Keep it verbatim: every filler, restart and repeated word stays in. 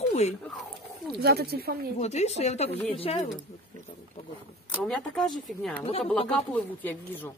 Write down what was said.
Хуй. Завтра телефон мне. Вот, видишь, я вот так вот включаю. Вот, вот, вот так вот погодку. А у меня такая же фигня. Вот облака плывут, я вижу.